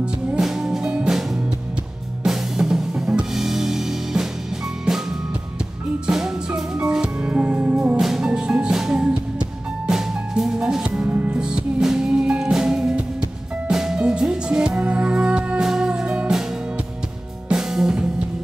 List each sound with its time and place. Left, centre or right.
0.4 s music: centre
6.0 s music: centre
8.0 s music: centre
11.1 s music: right
11.3 s music: centre
17.5 s music: centre